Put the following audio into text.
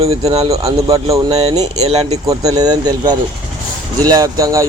విత్తనాలు అందుబాటులో ఉన్నాయని, ఎలాంటి కొరత లేదని తెలిపారు. జిల్లా వ్యాప్తంగా.